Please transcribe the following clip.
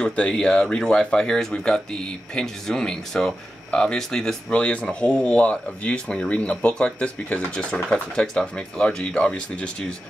With the Reader Wifi here is we've got the pinch zooming. So obviously this really isn't a whole lot of use when you're reading a book like this because it just sort of cuts the text off and makes it larger. You'd obviously just use